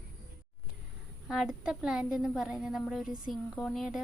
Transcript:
അടുത്ത പ്ലാന്റ് എന്ന് പറയുന്നത് നമ്മുടെ ഒരു സിങ്കോണിയയുടെ